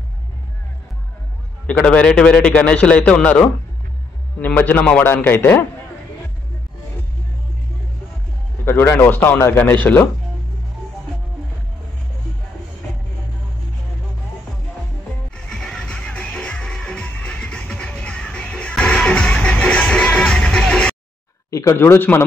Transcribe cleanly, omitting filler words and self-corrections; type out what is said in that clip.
ఇక్కడ variety variety గణేషులు అయితే ఉన్నారు నిమజ్జనం అవ్వడానికి అయితే. ఇక్కడ చూడండి వస్తూ ఉన్నారు గణేషులు. ఇక్కడ చూడొచ్చు మనం.